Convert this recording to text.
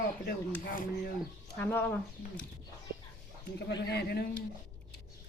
ไปเดินข้าวมันเลย ถามรอบป่ะ มันก็มาแห่เท่านึง